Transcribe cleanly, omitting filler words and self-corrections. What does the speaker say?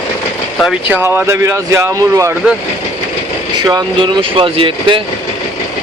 Tabii ki havada biraz yağmur vardı. Şu an durmuş vaziyette.